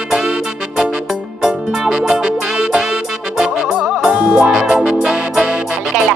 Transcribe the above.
खाली.